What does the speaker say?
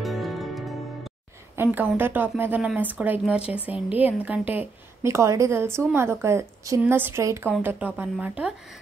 And counter top మీద ఉన్న mess కూడా ఇగ్నోర్ చేసేయండి, ఎందుకంటే మీకు ఆల్రెడీ తెలుసు మాదొక చిన్న straight counter top అనమాట.